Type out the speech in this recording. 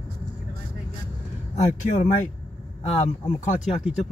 Kia ora mate. I'm a kaitiaki.